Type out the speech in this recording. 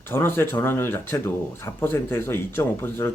전월세 전환율 자체도 4%에서 2.5%로.